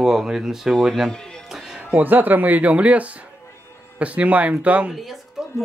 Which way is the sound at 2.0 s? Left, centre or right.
Right.